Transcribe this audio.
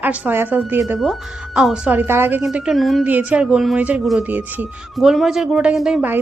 আর soya sauce দিয়ে দেবো। ও sorry, তার আগে কিন্তু একটু নুন দিয়েছি আর গোলমরিচের গুঁড়ো দিয়েছি। গোলমরিচের গুঁড়োটা কিন্তু আমি বাড়ি